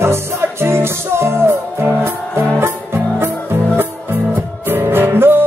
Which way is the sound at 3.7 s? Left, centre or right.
Right.